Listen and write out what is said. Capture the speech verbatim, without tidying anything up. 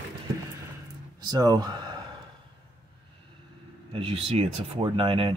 So, as you see, it's a Ford nine inch.